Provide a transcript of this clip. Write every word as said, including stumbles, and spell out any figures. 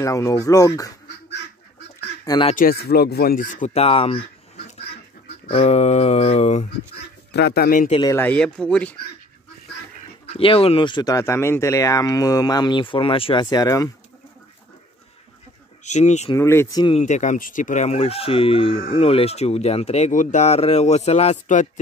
La un nou vlog. În acest vlog vom discuta uh, tratamentele la iepuri. Eu nu știu tratamentele, am, m-am informat și eu aseară și nici nu le țin minte că am citit prea mult și nu le știu de-a întregul, dar o să las toate.